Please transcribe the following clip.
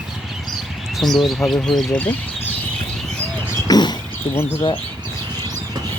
সুন্দরভাবে হয়ে যাবে। তো বন্ধুরা।